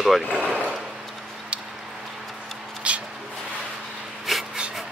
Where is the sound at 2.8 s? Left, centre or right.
Right.